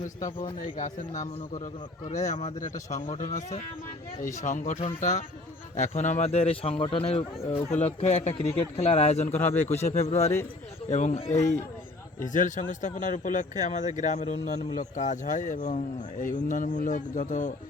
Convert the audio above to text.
স্থাপন এই গাছের নাম অনুকরণ করে আমাদের একটা সংগঠন আছে। এই সংগঠনটা এখন আমাদের এই সংগঠনের উপলক্ষে একটা ক্রিকেট খেলার আয়োজন করা হবে 21শে ফেব্রুয়ারি। এবং এই হিজল সংস্থাপনার উপলক্ষে আমাদের গ্রামের উন্নয়নমূলক কাজ হয় এবং এই উন্নয়নমূলক যত।